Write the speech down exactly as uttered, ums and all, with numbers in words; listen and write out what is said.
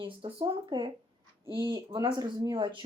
Стосунки, і вона зрозуміла,